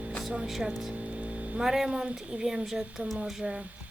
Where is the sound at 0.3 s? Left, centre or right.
Centre.